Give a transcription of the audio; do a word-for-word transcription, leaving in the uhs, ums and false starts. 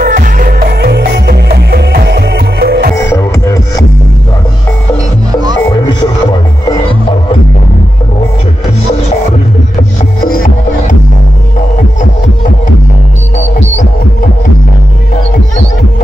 L S Remixer by Alpha Project Remix.